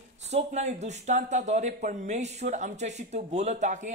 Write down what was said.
स्वप्न आणि दृष्टांताद्वारे परमेश्वर आमच्याशी तो बोलत आहे.